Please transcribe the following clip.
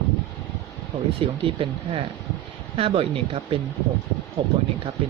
6 ที่4คงที่เป็น5 5บวกอีก1ครับเป็น6 6บวก1ครับเป็น